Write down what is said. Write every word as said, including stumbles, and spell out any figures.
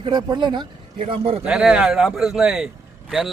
इकडे पडलं ना, हे डांबर होतं. नाही नाही, डांबरच नाही. त्यांना.